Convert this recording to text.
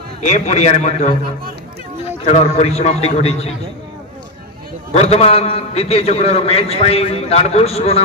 ଏ ପଡ଼ିଆରେ ମଧ୍ୟ ଖେଳର ପରିସମାପ୍ତି ଘଟିଛି। ବର୍ତ୍ତମାନ ଦ୍ୱିତୀୟ ଚକ୍ରର ମ୍ୟାଚ୍ ପାଇଁ ତାଡ଼ବୁସ୍ ବନାମ।